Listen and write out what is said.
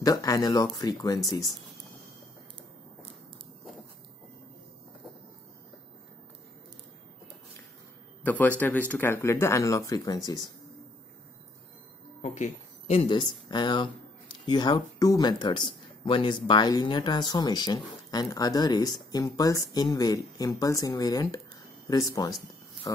The analog frequencies. The first step is to calculate the analog frequencies. Okay, in this you have two methods. One is bilinear transformation and other is impulse invariant response.